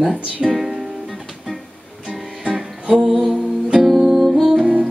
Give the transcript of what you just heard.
街歩道。